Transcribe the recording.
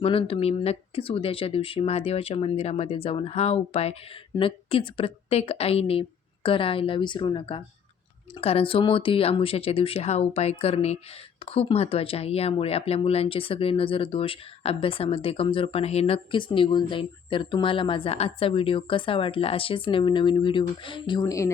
म्हणून तुम्ही नक्कीच उद्याच्या दिवशी महादेवाच्या मंदिरामध्ये जाऊन हा उपाय नक्कीच प्रत्येक आईने करायला विसरू नका, कारण सोमवती अमावस्येच्या दिवशी हा उपाय करणे खूप महत्त्वाचे आहे. यामुळे आपल्या मुलांचे सगळे नजरदोष, अभ्यासामध्ये कमजोरपणा हे नक्कीच निघून जाईल. तर तुम्हाला माझा आजचा व्हिडिओ कसा वाटला? असेच नवीन नवीन व्हिडिओ घेऊन येण्या.